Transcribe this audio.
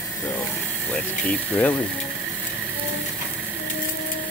So let's keep grilling.